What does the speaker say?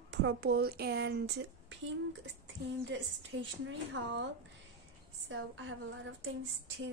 Purple and pink themed stationery haul. So I have a lot of things to